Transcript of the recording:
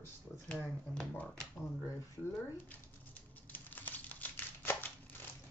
Let's hang a Marc-Andre Fleury.